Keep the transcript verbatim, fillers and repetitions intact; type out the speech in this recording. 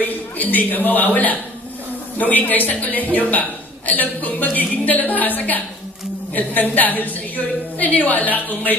Hindi ka mawawala. Nung ika'y sa kolehiyo pa, alam kong magiging dalubhasa ka. At nang dahil sa iyo'y, naniwala akong may